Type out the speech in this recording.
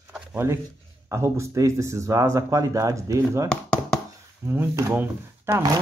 Olha a robustez desses vasos, a qualidade deles, olha. Muito bom. Tamanho.